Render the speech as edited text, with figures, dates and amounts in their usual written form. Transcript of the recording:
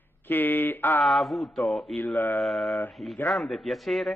Che ha avuto il grande piacere.